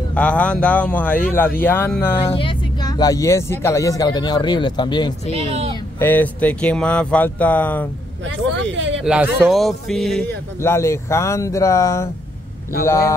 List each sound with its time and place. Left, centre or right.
0.1 s speech: centre
5.5 s speech: right
5.9 s speech: centre
8.3 s speech: right
9.0 s speech: centre